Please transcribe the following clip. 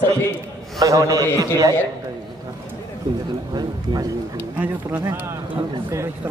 ᱱᱩᱭ ᱦᱚᱸ ᱩᱱᱤ STI᱾